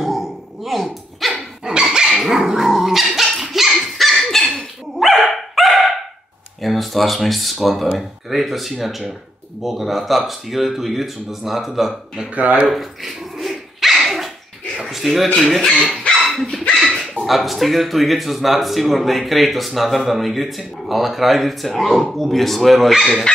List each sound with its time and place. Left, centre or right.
0.0 s dog: centre
1.3 s dog: centre
2.0 s dog: centre
6.6 s a man's voice: centre
12.4 s speech: right
12.6 s dog: centre
14.8 s a sound: centre
15.3 s a man's voice: centre
16.7 s dog: centre
17.3 s a man's voice: centre